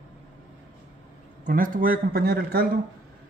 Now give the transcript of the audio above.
Con esto voy a acompañar el caldo.